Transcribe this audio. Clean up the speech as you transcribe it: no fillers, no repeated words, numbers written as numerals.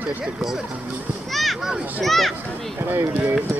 Chester Gold Company. He said that at AODA.